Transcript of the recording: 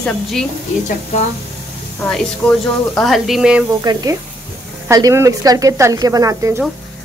सब्जी, ये चक्का, हाँ, इसको जो हल्दी में वो करके, हल्दी में मिक्स करके तल के बनाते हैं जो।